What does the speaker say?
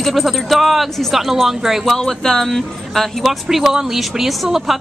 Good with other dogs. He's gotten along very well with them. He walks pretty well on leash, but he is still a puppy.